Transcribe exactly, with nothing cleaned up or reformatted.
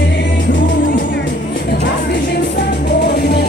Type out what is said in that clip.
Давай сбежим с тобой.